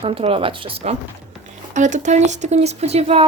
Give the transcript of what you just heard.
Kontrolować wszystko. Ale totalnie się tego nie spodziewałam.